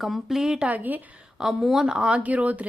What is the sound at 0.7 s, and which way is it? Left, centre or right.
Speech, right.